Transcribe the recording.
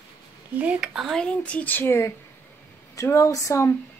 Look, Aylin teacher, draw some.